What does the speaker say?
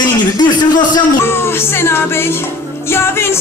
Senin gibi bir sürü dosyam bu. Ah Sena Bey. Ya ben.